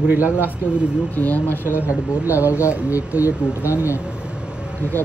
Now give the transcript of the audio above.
Gorilla glass के भी review किए हैं माशाल्लाह, साढ़े बहुत लेवल का। ये एक तो ये टूटता नहीं है, ठीक है।